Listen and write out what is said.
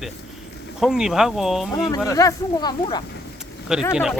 콩잎하고 뭐 이거 봐라. 어머니 네가 승고가 뭐라. 그렇긴 해.